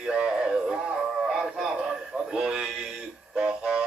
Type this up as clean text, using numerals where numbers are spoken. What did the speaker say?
वो एक।